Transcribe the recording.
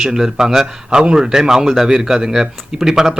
இருப்பாங்க. அவங்களோட டைம் அவங்கள்தாவே இருக்காதுங்க. இப்படி பல.